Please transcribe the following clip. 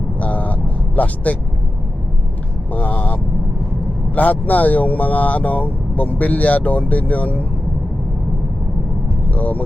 Plastic. Mga lahat na yung mga ano, bombilya doon din yon. So.